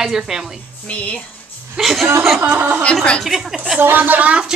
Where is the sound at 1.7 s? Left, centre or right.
Centre.